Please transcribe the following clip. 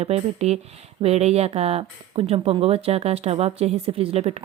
పెట్టి వేడయ్యాక కొంచెం పొంగు వచ్చాక స్టవ్ ఆఫ్ చేసేసి ఫ్రిడ్జ్లో పెట్టుకు.